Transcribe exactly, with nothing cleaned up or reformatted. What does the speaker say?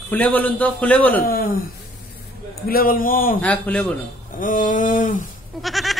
খুলে বলুন তো, খুলে বলুন। খুলে বলবো? হ্যাঁ, খুলে বলুন। আহ,